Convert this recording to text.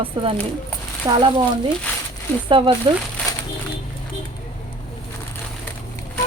వస్తుందండి. చాలా బాగుంది, మిస్ అవ్వద్దు.